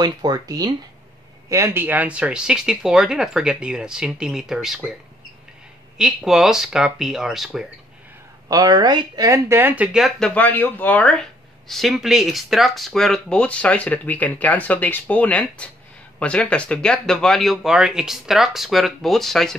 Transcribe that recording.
14, and the answer is 64. Do not forget the unit, centimeter squared, equals copy r squared. Alright, and then to get the value of r, simply extract square root both sides so that we can cancel the exponent. Once again, class, to get the value of r, extract square root both sides so